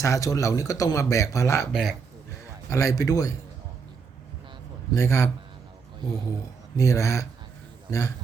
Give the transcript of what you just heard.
ชาชนเหล่านี้ก็ต้องมาแบกภาระแบก อะไรไปด้วย นะครับ โอ้โหนี่แหละฮะ นะ